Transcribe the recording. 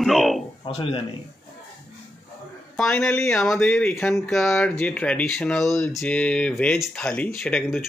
অসুবিধা নেই। ফাইনালি আমাদের এখানকার যে ট্র্যাডিশনাল যে ভেজ থালি সেটা কিন্তু।